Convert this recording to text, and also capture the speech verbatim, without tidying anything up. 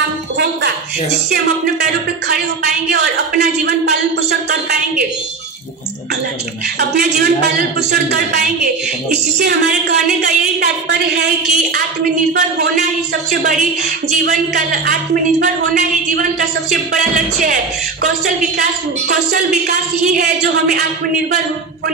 होगा, जिससे हम अपने पैरों पे खड़े हो पाएंगे और अपना जीवन पालन पोषण कर पाएंगे, अपना जीवन पालन पोषण कर पाएंगे। इससे हमारे कहने का यही तात्पर्य है कि आत्मनिर्भर होना ही सबसे बड़ी जीवन का आत्मनिर्भर होना ही जीवन का सबसे बड़ा लक्ष्य है। कौशल विकास कौशल विकास ही है जो हमें आत्मनिर्भर।